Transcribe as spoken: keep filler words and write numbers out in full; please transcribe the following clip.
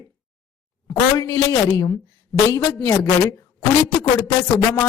கோள்நிலை அறியும் தெய்வஞர்கள் குறித்து கொடுத்த சுபமான.